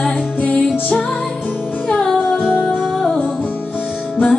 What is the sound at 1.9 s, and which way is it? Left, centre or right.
Music, centre.